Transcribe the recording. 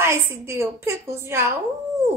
Spicy dill pickles, y'all. Ooh.